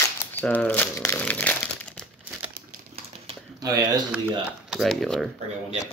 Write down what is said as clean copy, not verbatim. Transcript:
So. Oh yeah, this is the regular. Regular one, yep.